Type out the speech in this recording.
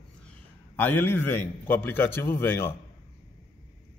Aí ele vem, com o aplicativo vem, ó.